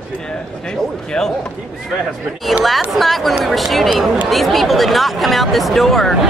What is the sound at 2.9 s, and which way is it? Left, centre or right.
Speech, centre.